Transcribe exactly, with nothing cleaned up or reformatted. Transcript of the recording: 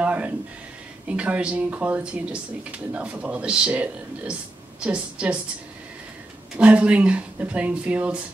And encouraging equality and just like enough of all this shit and just, just, just leveling the playing field.